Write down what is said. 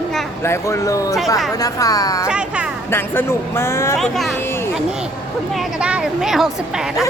ค่ะ หลายคนเลย ใช่ค่ะ ฝากด้วยนะคะ ใช่ค่ะ หนังสนุกมาก ใช่ค่ะ คุณพี่ อันนี้คุณแม่ก็ได้แม่68แล้ว